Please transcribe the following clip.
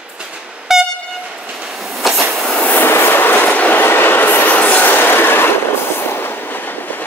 (no speech)